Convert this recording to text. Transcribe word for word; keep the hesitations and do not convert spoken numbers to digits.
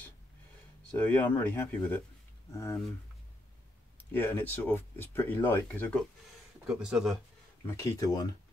So yeah, I'm really happy with it. Um, yeah, and it's sort of, it's pretty light because I've got got this other Makita one.